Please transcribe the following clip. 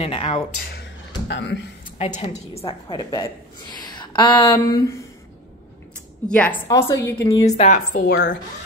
And out. I tend to use that quite a bit. Yes, also you can use that for